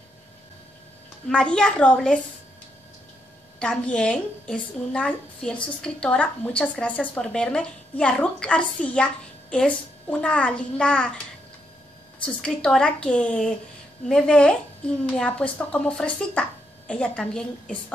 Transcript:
María Robles también es una fiel suscriptora. Muchas gracias por verme. Y Arruc García es una linda suscriptora que me ve y me ha puesto como fresita. Ella también es